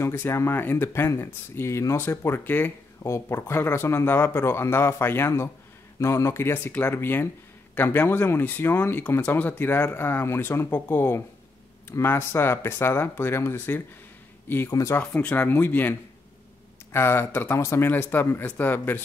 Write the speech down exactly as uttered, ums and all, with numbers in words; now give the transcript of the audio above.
Que se llama Independence y no sé por qué o por cuál razón andaba, pero andaba fallando, no, no quería ciclar bien. Cambiamos de munición y comenzamos a tirar uh, munición un poco más uh, pesada, podríamos decir, y comenzó a funcionar muy bien. Uh, tratamos también esta, esta versión.